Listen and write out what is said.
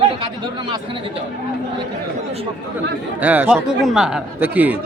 হ্যাঁ, শক্ত কোন না। তা কি?